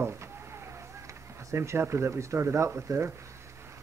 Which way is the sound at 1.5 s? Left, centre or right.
Right.